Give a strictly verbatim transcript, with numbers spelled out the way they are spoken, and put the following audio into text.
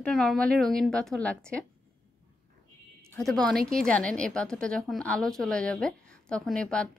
এটা নর্মালি রঙিন পাথর লাগছে, হয়তো বা অনেকেই জানেন এই পাথরটা যখন আলো চলে যাবে তখন এই।